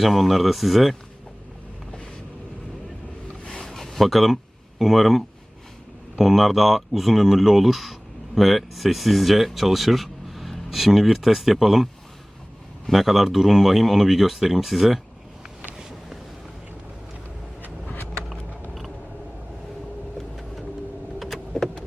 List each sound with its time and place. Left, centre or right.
0.0 s speech: centre
3.4 s a sound: left
3.7 s a sound: centre
4.8 s speech: centre
12.9 s speech: centre
21.2 s power windows: centre